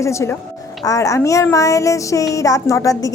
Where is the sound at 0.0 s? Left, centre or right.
Centre.